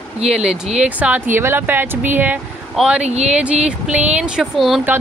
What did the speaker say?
ये ले जी, एक साथ ये वाला पैच भी है। और ये जी प्लेन शिफॉन का।